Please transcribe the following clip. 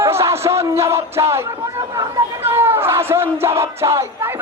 প্রশাসন জবাব চাই, প্রশাসন জবাব চাই।